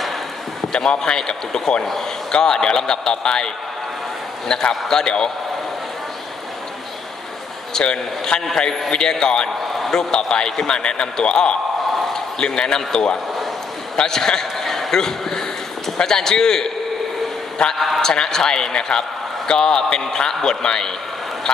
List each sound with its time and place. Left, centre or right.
0.7 s a man's voice: left
4.5 s a man's voice: left
7.8 s a man's voice: left
14.6 s a sound: centre
16.0 s a man's voice: left
17.7 s a man's voice: centre
18.0 s a man's voice: left